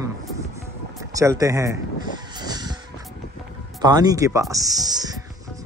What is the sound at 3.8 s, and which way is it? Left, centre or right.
Speech, centre.